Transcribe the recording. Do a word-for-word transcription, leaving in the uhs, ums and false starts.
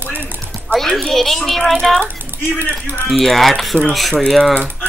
Are you hitting me right now? Yeah, actually, yeah.